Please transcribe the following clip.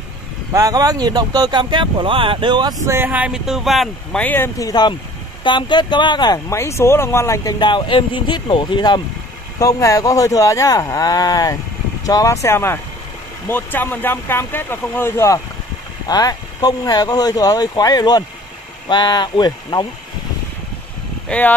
Và các bác nhìn động cơ cam kép của nó à, DOHC 24 van, máy êm thì thầm. Cam kết các bác này, máy số là ngon lành cành đào, êm thin thít nổ thì thầm, không hề có hơi thừa nhá. Cho bác xem này, 100% cam kết là không hơi thừa. Đấy, không hề có hơi thừa, hơi khói này luôn. Và ui nóng. Cái